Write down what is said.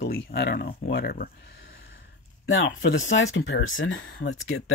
I don't know, whatever. Now, for the size comparison, let's get